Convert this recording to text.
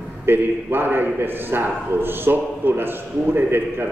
Per il quale hai versato sotto la scure del